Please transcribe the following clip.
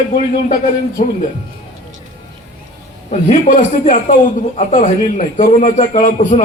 गोळी देऊन टाकायला आणि सोडून द्या. पण ही परिस्थिती आता राहिलेली नाही. करोनाच्या काळापासून.